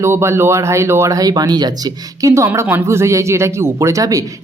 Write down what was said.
লো বা lower high lower high বানিয়ে যাচ্ছে, কিন্তু আমরা কনফিউজ হয়ে যাই যে এটা কি উপরে যাবে।